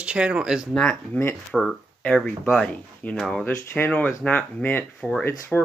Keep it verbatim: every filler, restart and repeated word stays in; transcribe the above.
Channel is not meant for everybody, you know. This channel is not meant for, it's for